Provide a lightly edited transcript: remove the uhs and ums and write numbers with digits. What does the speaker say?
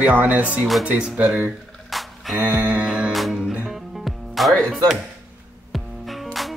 Be honest, see what tastes better. And all right, it's done.